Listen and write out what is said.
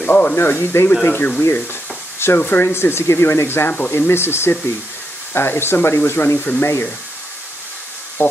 Oh, no, they would think you're weird. So, for instance, to give you an example, in Mississippi, if somebody was running for mayor, all